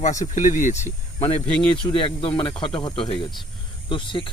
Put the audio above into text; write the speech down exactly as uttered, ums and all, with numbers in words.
পাশে ফেলে দিয়েছি, মানে ভেঙে চুরে একদম মানে ক্ষত ক্ষত হয়ে গেছে। তো সে।